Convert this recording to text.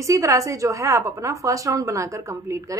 इसी तरह से जो है आप अपना फर्स्ट राउंड बनाकर कंप्लीट करें।